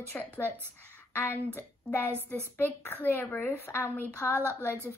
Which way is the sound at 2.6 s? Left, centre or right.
Left.